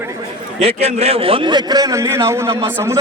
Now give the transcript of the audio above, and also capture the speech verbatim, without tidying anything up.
ಏಕೆಂದ್ರೆ ಒಂದ್ ಎಕರೆನಲ್ಲಿ ನಾವು ನಮ್ಮ ಸಮುದಾಯ.